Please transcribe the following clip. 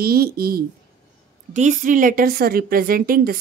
E. These three letters are representing the